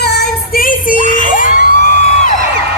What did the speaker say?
I'm Stacy!